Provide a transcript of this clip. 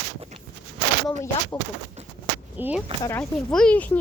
По одному яблуку і різні вишні.